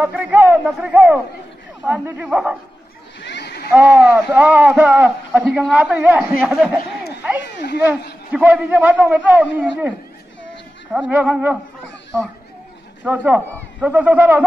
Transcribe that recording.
Nakri kho, nakri kho. One, two, three, four, five. Athi kangā te ya, athi kangā te. Ai, ji, chikoi bi je ma tong me to mi ji. Khan ro, khan ro. Cho, cho. Cho, cho, cho, cho, cho.